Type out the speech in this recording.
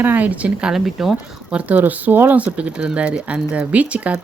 ஆயிடுச்சுன்னு கிளம்பிட்டோம். ஒருத்தர் ஒரு சோளம் சுட்டுக்கிட்டு இருந்தார். அந்த பீச்சு காற்று.